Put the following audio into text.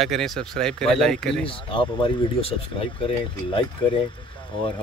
करें, सब्सक्राइब करें, लाइक करें। आप हमारी वीडियो सब्सक्राइब करें, लाइक करें और।